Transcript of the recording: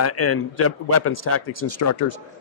and weapons tactics instructors.